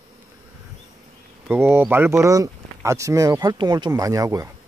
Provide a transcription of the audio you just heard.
그리고 말벌은 아침에 활동을 좀 많이 하고요.